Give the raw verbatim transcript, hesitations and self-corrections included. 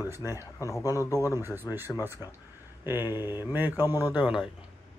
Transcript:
ですね、あの他の動画でも説明してますが、えー、メーカーものではない。